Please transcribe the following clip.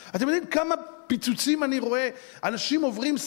אתם יודעים כמה פיצוצים אני רואה? אנשים עוברים.